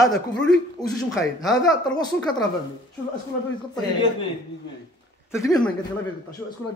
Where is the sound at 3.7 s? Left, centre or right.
Centre.